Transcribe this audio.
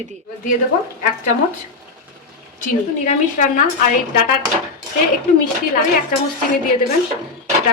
দিয়ে দেবো 1 চামচ চিনি। নিরামিষ রান্না, আর এই ডাঁটাতে একটু মিষ্টি লাগে, 1 চামচ চিনি দিয়ে দেবেন।